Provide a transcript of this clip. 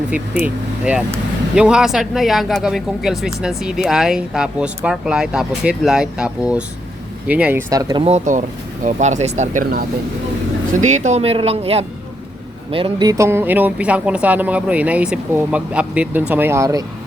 50. Ayan. Yung hazard na yan, gagawin kong kill switch ng CDI, tapos spark light, tapos headlight, tapos yun yan, yung starter motor. O, para sa starter natin. So dito, meron lang, ayan. Meron ditong inuumpisahan ko na sana mga bro, eh. Naisip ko mag-update dun sa may-ari.